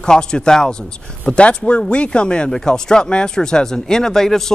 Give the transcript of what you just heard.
Cost you thousands. But that's where we come in, because Strutmasters has an innovative solution.